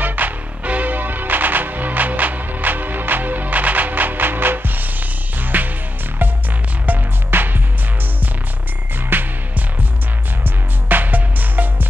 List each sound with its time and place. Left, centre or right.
0.0 s music: right
6.9 s music: right
9.1 s music: right
10.4 s music: right